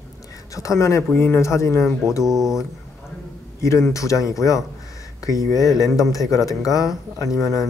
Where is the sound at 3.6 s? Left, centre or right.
Left.